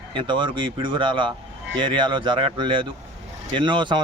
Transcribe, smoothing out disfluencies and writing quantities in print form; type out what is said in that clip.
ఇంతవరకు ఈ పిడుగురాళ్ల ఏరియాలో జరగటం లేదు. ఎన్నో.